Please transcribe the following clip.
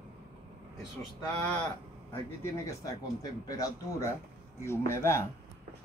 Eso está, aquí tiene que estar con temperatura y humedad.